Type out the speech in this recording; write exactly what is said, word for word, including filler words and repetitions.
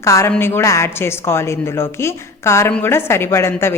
కారంని కూడా యాడ్ చేసుకోవాలి ఇందులోకి. కారం కూడా సరిపడంత.